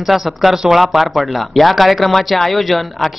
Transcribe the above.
सत्कार सोहळा पार पडला. या कार्यक्रमाचे आयोजन.